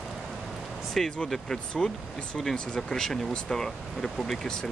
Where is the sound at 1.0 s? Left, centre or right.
Centre.